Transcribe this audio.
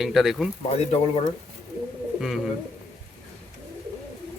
রিংটা দেখুন। মাদির ডবল বর্ডার। হুম হুম।